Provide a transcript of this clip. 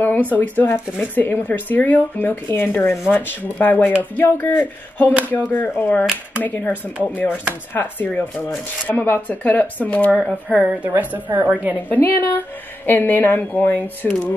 So we still have to mix it in with her cereal. Milk in during lunch by way of yogurt, whole milk yogurt, or making her some oatmeal or some hot cereal for lunch. I'm about to cut up some more of the rest of her organic banana, and then I'm going to